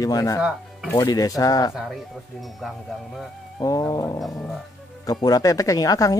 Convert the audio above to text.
Di mana? Oh, di desa. Sari terus di nu gang-gang mah. Oh. Gapura. Gapura teh eta kenging akang.